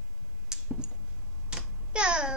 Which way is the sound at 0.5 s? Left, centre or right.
Centre.